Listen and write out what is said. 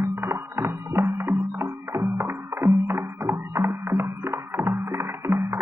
(no speech)